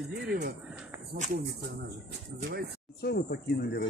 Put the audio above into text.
Дерево, смоковница она же, называется. Совы покинули.